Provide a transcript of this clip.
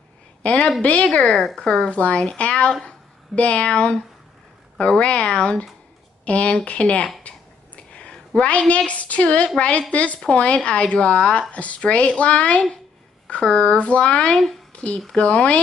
And a bigger curved line out, down, around, and connect. Right next to it, right at this point, I draw a straight line, curved line, keep going.